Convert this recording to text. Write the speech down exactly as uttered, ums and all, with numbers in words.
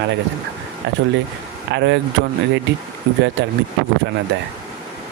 মারা গেছেন। আসলে আরও একজন রেডিট ইউজার তার মৃত্যু ঘোষণা দেয়।